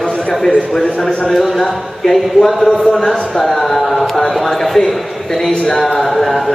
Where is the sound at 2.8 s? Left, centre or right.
Left.